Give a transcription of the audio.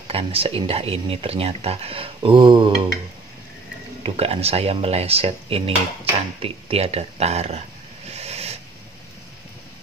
Akan seindah ini ternyata. Dugaan saya meleset, ini cantik tiada tara.